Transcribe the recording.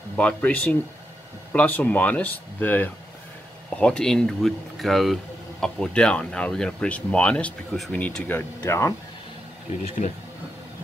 By pressing plus or minus, the hot end would go up or down. Now we're going to press minus because we need to go down. So you're just going to